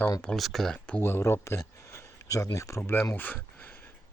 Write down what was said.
Całą Polskę, pół Europy, żadnych problemów.